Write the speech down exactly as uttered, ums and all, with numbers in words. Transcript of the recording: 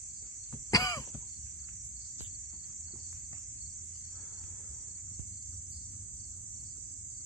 (no speech)